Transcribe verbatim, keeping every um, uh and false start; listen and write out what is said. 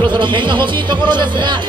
ろそろ点が欲しいところですが。